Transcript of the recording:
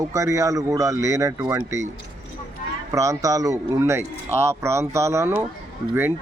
సౌకర్యాలు కూడా లేనటువంటి ప్రాంతాలు ఉన్నాయి. ఆ ప్రాంతాలను.